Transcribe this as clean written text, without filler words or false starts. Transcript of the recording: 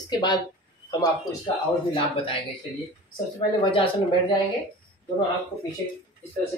इसके बाद हम आपको इसका और भी लाभ बताएंगे। चलिए सबसे पहले वज्रासन में बैठ जाएंगे, दोनों हाथ को पीछे इस तरह से।